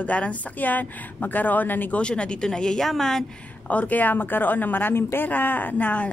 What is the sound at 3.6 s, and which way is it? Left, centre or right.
Speech, left.